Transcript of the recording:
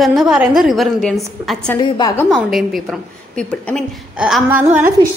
എന്ന് പറയുന്നത് റിവർ ഇന്ത്യൻസും അച്ഛന്റെ വിഭാഗം മൗണ്ടെയിൻ പീപ്പിളും. I mean അമ്മ എന്ന് പറഞ്ഞാൽ ഫിഷ്.